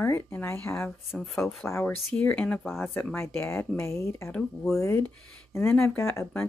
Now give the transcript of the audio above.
And I have some faux flowers here in a vase that my dad made out of wood. And then I've got a bunch